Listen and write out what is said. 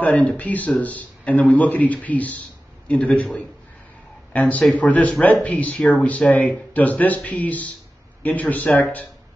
That into pieces, and then we look at each piece individually. And say for this red piece here, we say, does this piece intersect